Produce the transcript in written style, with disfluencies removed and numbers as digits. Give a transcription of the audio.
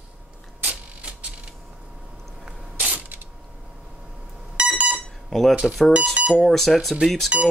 We'll let the first four sets of beeps go